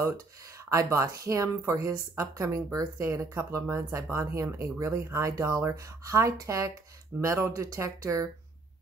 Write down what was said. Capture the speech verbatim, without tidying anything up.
I bought him for his upcoming birthday in a couple of months. I bought him a really high dollar, high-tech metal detector.